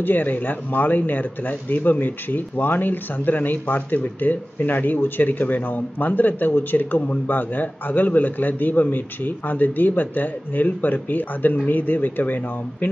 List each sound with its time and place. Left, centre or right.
0.0 s speech: left